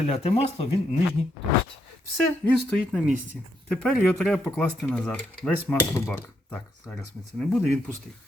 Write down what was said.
Ляти масло, він в нижній точці. Все, він стоїть на місці. Тепер його треба покласти назад. Весь маслобак. Так, зараз ми це не буде, він пустий.